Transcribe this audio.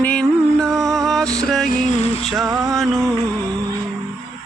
నిన్నాశ్రయించాను.